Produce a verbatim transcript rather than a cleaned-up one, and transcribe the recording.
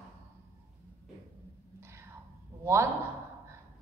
One.